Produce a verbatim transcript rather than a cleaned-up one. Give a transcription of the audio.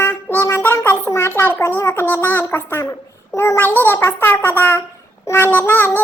మేమందరం కలిసి మాట్లాడుకొని ఒక నిర్ణయానికి వస్తాము. నువ్వు మళ్ళీ రేపు వస్తావు కదా, మా నిర్ణయాన్ని.